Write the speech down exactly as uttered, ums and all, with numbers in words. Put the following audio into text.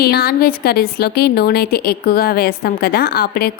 Non veg కర్రీస్లోకి నూనె అయితే ఎక్కువగా వేస్తాం కదా, అప్పుడే.